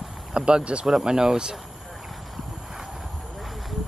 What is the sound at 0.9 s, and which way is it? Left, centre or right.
Speech, centre.